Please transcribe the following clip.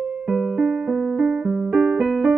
(no speech)